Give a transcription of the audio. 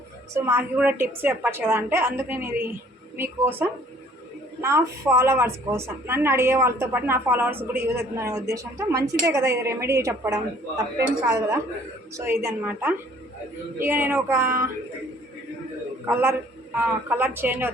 So మాకు కూడా tips చెప్పచ్చు కదా అంటే, అందుకు నేను ఇది మీకోసం, నా ఫాలోవర్స్ కోసం, నన్ను అడిగే వాళ్ళతో పాటు నా ఫాలోవర్స్ కూడా యూజ్ అవుతుందనే ఉద్దేశంతో మంచిదే కదా ఇది రెమెడీ చెప్పడం, తప్పేం కాదు కదా. సో ఇదనమాట. ఇక నేను ఒక కలర్ చేంజ్.